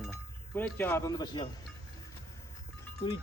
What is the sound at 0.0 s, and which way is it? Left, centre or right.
Speech, centre.